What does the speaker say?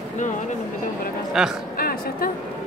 No, ahora nos metemos por acá. Ah. Ah, ¿ya está?